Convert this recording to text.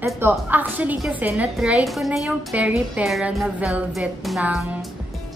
Ito, actually kasi, na-try ko na yung Peripera na velvet ng